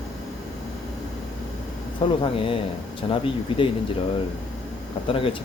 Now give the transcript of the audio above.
선로상에 전압이 유지되어 있는지를 간단하게.